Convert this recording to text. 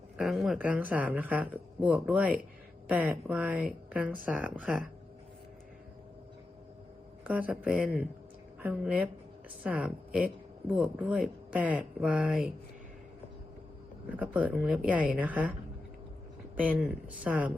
กำลังหมดกำลัง3นะคะ บวกด้วย 8y กำลัง3ค่ะ ก็จะเป็นภายวงเล็บ 3x บวกด้วย 8y แล้วก็เปิดวงเล็บใหญ่นะคะ เป็น 3